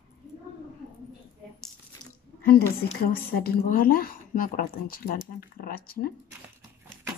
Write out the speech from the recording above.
እንደዚህ ከወሰድን በኋላ መቁረጥ እንችላለን ክራችንን።